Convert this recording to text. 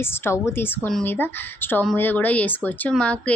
Stove తీసుకుని stove మీద కూడా చేసుకోవచ్చు. మాకు.